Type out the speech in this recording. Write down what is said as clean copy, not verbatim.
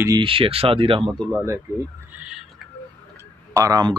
जी शेख सादी रहमतुल्लाह अलैह के आराम।